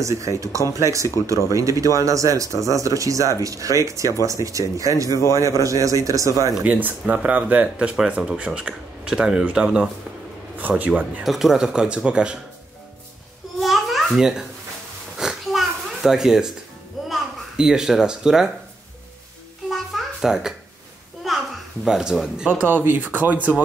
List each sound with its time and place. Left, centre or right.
0.0 s speech: right
6.6 s speech: right
7.9 s speech: centre
11.2 s speech: centre
13.6 s babbling: centre
15.1 s a sound: centre
17.1 s a child's voice: centre
19.7 s a sound: centre
21.8 s speech: centre
22.5 s speech: right